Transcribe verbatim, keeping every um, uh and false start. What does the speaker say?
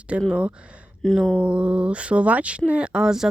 Ну, ну, Словаччини, а за.